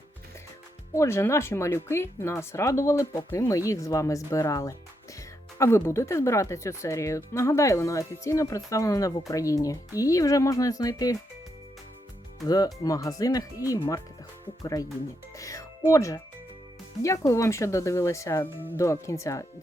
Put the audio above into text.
Отже, наші малюки нас радували, поки ми їх з вами збирали. А ви будете збирати цю серію? Нагадаю, вона офіційно представлена в Україні. Її вже можна знайти в магазинах і маркетах України. Отже, дякую вам, що додивилися до кінця.